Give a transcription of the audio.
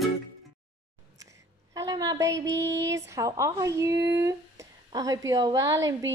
Hello, my babies. How are you? I hope you are well and